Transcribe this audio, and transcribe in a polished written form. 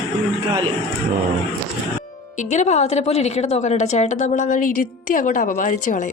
കാല്. ഇങ്ങനെ പാവത്തിനെ പോലെ ഇരിക്കണം നോക്കാനുണ്ട് ചേട്ടൻ നമ്മളങ്ങനെ ഇരുത്തി അങ്ങോട്ട് അപമാനിച്ച് കളയും.